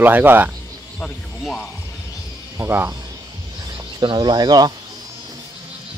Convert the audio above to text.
Lo hay có à? Ok. Tôi nói lo hay có.